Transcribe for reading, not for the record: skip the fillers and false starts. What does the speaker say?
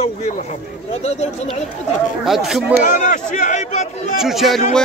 عندكم جوج ألوان.